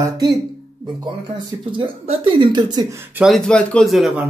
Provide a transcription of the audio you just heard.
בעתיד, במקום להיכנס שיפוץ, בעתיד אם תרצי, אפשר לצבוע את כל זה לבן.